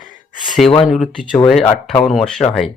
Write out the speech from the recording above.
सेवानिवृत्तीचे वय 58 वर्ष आहे.